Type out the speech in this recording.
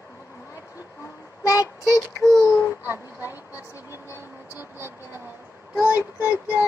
मैं ठीक हूँ। मैं ठीक हूँ। अभी बाइक पर से गिर गई हूँ, चोट लग गया है। चोट लग गया।